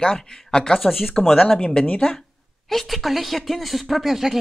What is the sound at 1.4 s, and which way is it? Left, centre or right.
Speech, left.